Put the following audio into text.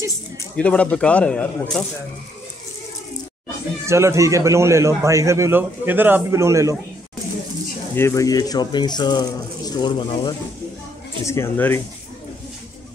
ये तो बड़ा बेकार है यार मूसा। चलो ठीक है, बलून ले लो, भाई से भी लो, इधर आप भी बलून ले लो। ये भाई एक शॉपिंग सा स्टोर बना हुआ है इसके अंदर ही।